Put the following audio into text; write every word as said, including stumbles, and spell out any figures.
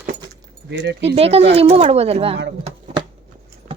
ಬೇರೆ. ಇದು ಬೇಕಂದ್ರೆ ರಿಮೂವ್ ಮಾಡ್ಬೋದಲ್ವಾ? ಮಾಡ್ಬೋದು.